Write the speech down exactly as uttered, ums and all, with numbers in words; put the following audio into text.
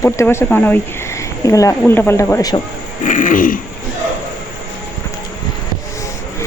পড়তে বসে তখন ওই এগুলা উল্টাপাল্টা করে সব।